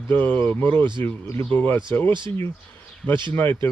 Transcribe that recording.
До морозів любуватися осінню. Починайте.